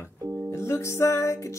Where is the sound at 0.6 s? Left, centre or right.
Left.